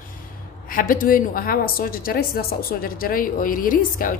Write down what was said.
Xabad weyn uu ahaa, waa soo jarjaray, sidaasaa usoo jarjaray oo yaryariiska.